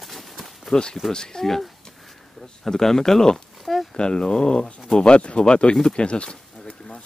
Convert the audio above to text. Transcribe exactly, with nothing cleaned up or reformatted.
Πρόσεχε, πρόσεχε, σιγά. Να το κάνουμε καλό. Καλό. Φοβάται, φοβάται. Όχι, μην το πιάνεις, άστο. Να δοκιμάσω.